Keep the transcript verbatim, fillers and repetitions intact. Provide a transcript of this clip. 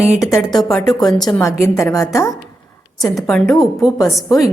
నీటి తడితో పాటు కొంచెం మగ్గిన తర్వాత చింతపండు, ఉప్పు, పసుపు.